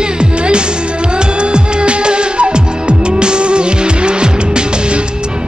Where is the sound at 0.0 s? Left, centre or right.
Right.